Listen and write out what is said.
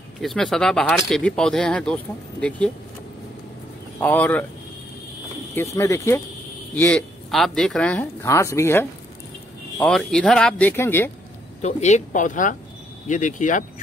इसमें सदाबहार के भी पौधे हैं दोस्तों, देखिए। और इसमें देखिए ये आप देख रहे हैं घास भी है। और इधर आप देखेंगे तो एक पौधा ये देखिए आप।